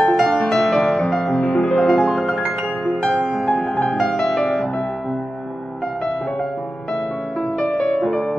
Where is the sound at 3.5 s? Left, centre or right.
Centre.